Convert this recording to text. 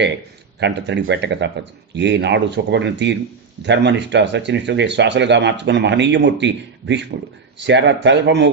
కంట తడి పెట్టక తప్పదు. ఏనాడు సుఖపడిన తీరు, ధర్మనిష్ట సత్యనిష్టలే శ్వాసలుగా మార్చుకున్న మహనీయమూర్తి భీష్ముడు. శరతల్పము.